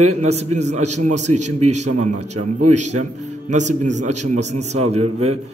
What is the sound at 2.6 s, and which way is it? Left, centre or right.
Speech, right.